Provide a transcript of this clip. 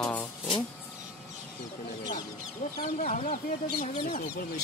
हो।